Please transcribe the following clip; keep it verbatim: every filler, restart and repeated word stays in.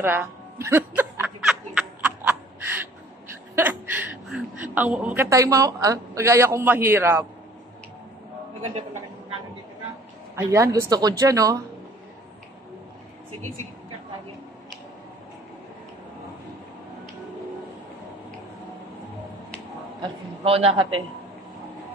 Ang katay mo, ah, gaya kong mahirap. Maganda talaga yung kanan dito na. Ayan, gusto ko dyan, oh. Sige, sige, picture tayo. Okay, mauna ka, te.